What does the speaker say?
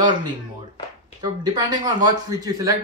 Learning mode. So depending on what switch you select,